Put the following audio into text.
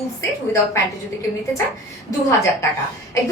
Set without panty যদি কেউ নিতে চান 2000 টাকা। একদম।